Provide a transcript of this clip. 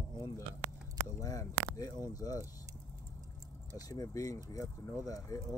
Own the land. It owns us. As human beings, we have to know that. It